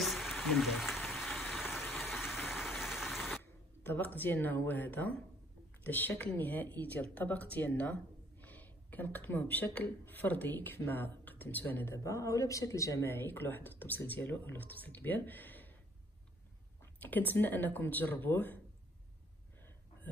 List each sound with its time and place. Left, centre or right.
0.0 s a sound: centre
3.8 s a woman's voice: left
11.9 s a woman's voice: left
13.1 s speech: left
17.0 s speech: left